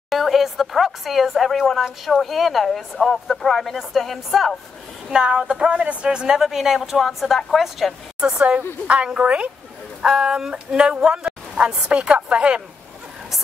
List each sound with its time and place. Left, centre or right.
0.1 s speech: centre
5.1 s speech: centre
8.2 s a woman's voice: right